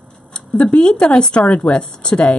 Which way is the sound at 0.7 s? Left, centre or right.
Left.